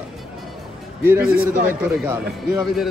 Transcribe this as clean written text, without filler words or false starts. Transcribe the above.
Vieni a vedere dov'è il tuo regalo. Vieni a vedere.